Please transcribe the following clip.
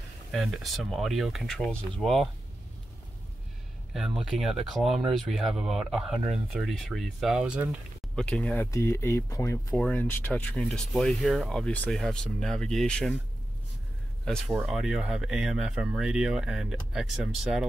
and some audio controls as well. And looking at the kilometers, we have about 133,000. Looking at the 8.4-inch touchscreen display here, obviously have some navigation. As for audio, have AM, FM radio and XM satellite.